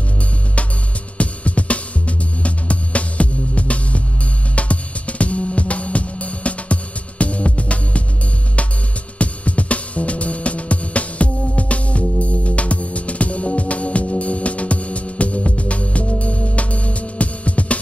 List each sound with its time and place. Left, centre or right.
1.1 s music: left
9.2 s music: left